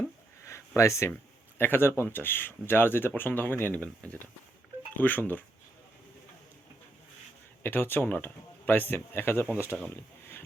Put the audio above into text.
Price same 1050। যার যেটা পছন্দ হবে নিয়ে নেবেন। যেটা খুবই সুন্দর। এটা হচ্ছে ওড়নাটা, প্রাইস সেম 1050 টাকা অনলি।